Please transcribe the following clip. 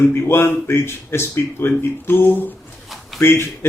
21, page SP22, page.